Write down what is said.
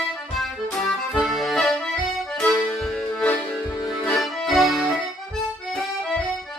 (no speech)